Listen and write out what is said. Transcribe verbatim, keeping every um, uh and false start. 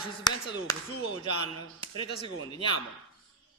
Ci si pensa dopo, su Gian, trenta secondi, andiamo.